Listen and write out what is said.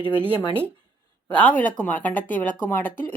ഒരു വലിയ മണി ആ കണ്ടെത്തിയ വിളക്കുമാടത്തിൽ.